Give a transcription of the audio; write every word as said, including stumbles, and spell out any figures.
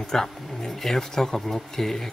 กลับ f เท่ากับลบ kx.